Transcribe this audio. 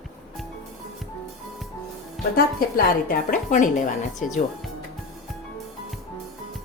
બધા જ થેપલા આ રીતે આપણે વણી લેવાના છે. જુઓ.